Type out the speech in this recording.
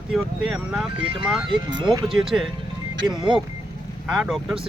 વખતે એમના પેટમાં એક મોપ જે છે એ મોપ આ ડૉક્ટર.